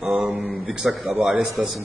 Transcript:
Wie gesagt, aber alles das.